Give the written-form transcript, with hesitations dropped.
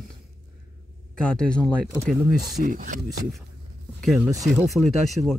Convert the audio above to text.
God, there's no light. Okay, let me see. Let me see. Okay, let's see. Hopefully that should work.